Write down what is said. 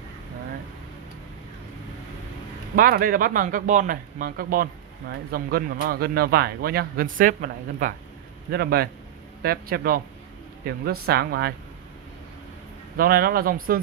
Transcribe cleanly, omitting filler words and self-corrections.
Đấy. Bát ở đây là bát màng carbon này, màng carbon. Đấy, dòng gân của nó là gân vải các bác nhá, gân xếp và lại gân vải, rất là bền. Tép chép đom, tiếng rất sáng và hay. Dòng này nó là dòng sơn.